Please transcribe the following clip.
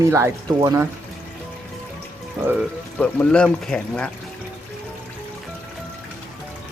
มีหลายตัวนะ เปลือกมันเริ่มแข็งแล้ว